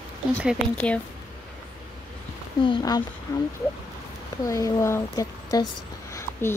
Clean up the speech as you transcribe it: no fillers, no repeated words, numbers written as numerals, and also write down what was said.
Okay, thank you. I probably will get this.